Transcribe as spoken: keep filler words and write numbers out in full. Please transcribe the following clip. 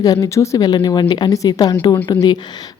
గారిని చూసి వెళ్ళనివ్వండి అని సీత అంటూ ఉంటుంది.